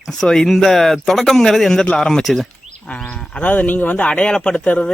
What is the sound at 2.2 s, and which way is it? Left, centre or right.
Speech, centre.